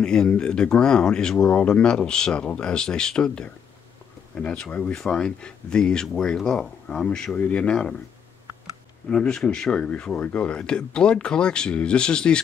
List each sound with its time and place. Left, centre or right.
0.0 s speech: centre
9.1 s speech: centre